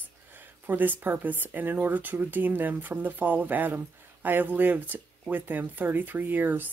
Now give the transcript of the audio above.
For this purpose, and in order to redeem them from the fall of Adam, I have lived with them 33 years.